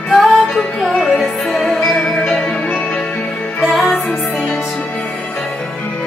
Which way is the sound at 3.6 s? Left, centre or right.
Centre.